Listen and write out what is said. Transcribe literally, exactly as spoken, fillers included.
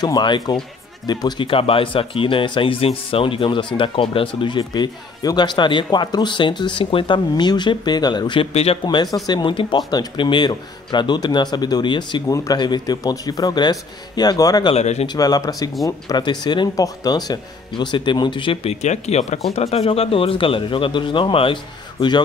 O Michael, depois que acabar isso aqui, né, essa isenção, digamos assim, da cobrança do G P, eu gastaria quatrocentos e cinquenta mil G P, galera. O G P já começa a ser muito importante. Primeiro, para doutrinar a sabedoria. Segundo, para reverter pontos de progresso. E agora, galera, a gente vai lá para segunda, para terceira importância de você ter muito G P, que é aqui, ó, para contratar jogadores, galera, jogadores normais. Os